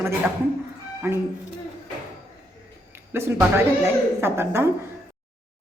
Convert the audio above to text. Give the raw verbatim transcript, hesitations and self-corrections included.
मध्ये टाकून आणि लसूण पाकळ्या घेतला आहे सात आठ दहा.